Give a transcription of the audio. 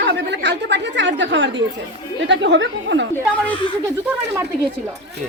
হবে বলে কালকে পাঠিয়েছে, আজকে খাবার দিয়েছে। এটা কি হবে কখনো? আমার এই পিসুকে জুতোর বাইরে মারতে গিয়েছিল।